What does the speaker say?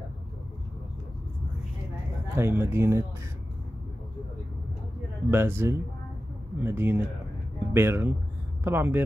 هاي مدينة بازل، مدينة بيرن. طبعا بيرن.